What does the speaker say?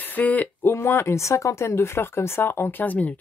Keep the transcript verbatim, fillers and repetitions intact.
Fait au moins une cinquantaine de fleurs comme ça en quinze minutes.